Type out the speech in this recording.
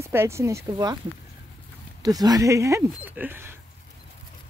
Das Bällchen nicht geworfen. Das war der Jens.